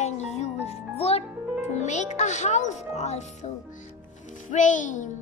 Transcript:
Can use wood to make a house also. Frame.